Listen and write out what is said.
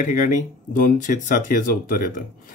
ठिकाणी 2/7 याचं उत्तर येतं.